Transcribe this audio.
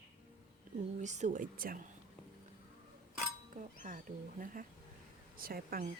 อุ้ยสวยจัง ก็ผ่าดูนะคะ ใช้ปัง